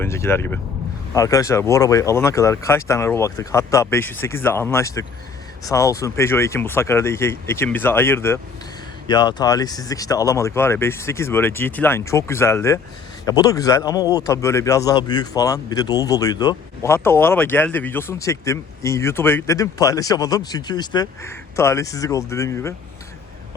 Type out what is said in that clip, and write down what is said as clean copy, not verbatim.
Öncekiler gibi. Arkadaşlar, bu arabayı alana kadar kaç tane araba baktık. Hatta 508 ile anlaştık. Sağ olsun Peugeot Ekim, bu Sakarya'da Ekim bize ayırdı. Ya talihsizlik işte, alamadık var ya. 508 böyle GT Line çok güzeldi. Ya bu da güzel ama o tabii böyle biraz daha büyük falan, bir de dolu doluydu. Hatta o araba geldi, videosunu çektim. YouTube'a yükledim, paylaşamadım çünkü işte talihsizlik oldu dediğim gibi.